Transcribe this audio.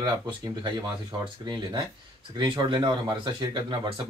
आपको स्कीम दिखाई है वहां से शॉर्ट स्क्रीन लेना है, स्क्रीनशॉट लेना और हमारे साथ शेयर कर देना। व्हाट्सअप।